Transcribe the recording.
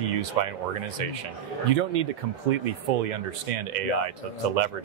Used by an organization. You don't need to completely fully understand AI to leverage.